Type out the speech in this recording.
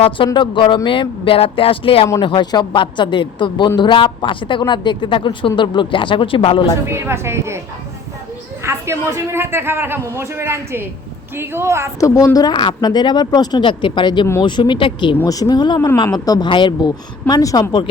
প্রচণ্ড গরমে বেড়াতে আসলে এমন হয় সব বাচ্চাদের। তো বন্ধুরা পাশে থাকুন আর দেখতে থাকুন সুন্দর ব্লগটি, আশা করছি ভালো লাগবে। মৌসুমীর বাসায় যে আজকে মৌসুমীর হাতের খাবার খাবো, মৌসুমীর আনছে কি গো। তো বন্ধুরা আপনাদের আবার প্রশ্ন জাগতে পারে যে মৌসুমিটা কে? মৌসুমি হলো আমার মামাতো ভাইয়ের বউ, মানে সম্পর্কে।